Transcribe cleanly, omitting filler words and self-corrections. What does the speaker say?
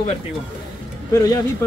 Vértigo. Pero ya vi.